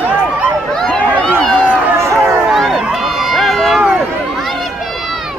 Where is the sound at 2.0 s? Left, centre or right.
Right.